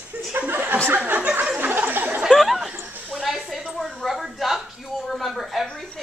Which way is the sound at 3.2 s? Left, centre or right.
Centre.